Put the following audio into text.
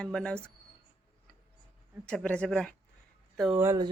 બનાવશું. જબરા જબરા. તો હાલો.